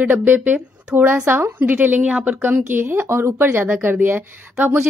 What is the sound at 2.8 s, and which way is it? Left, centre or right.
A woman's voice, right.